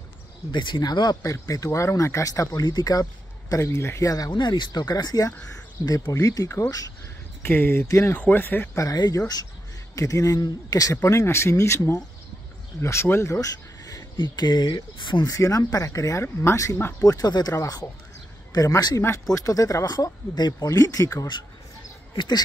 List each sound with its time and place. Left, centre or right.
0.5 s speech: left
1.2 s speech: left
3.6 s speech: left
4.3 s speech: left
7.4 s speech: left
8.7 s speech: left
11.1 s speech: left
14.1 s speech: left
15.2 s speech: left
18.9 s speech: left
19.3 s speech: left
22.1 s speech: left